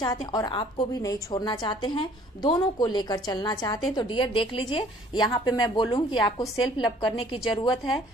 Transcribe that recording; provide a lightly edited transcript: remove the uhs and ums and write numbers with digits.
चाहते हैं और आपको भी नहीं छोड़ना चाहते हैं, दोनों को लेकर चलना चाहते हैं। तो डियर देख लीजिए, यहाँ पे मैं बोलूँ कि आपको सेल्फ लव करने की जरूरत है।